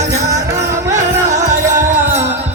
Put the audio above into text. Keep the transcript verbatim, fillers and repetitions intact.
Ramraya.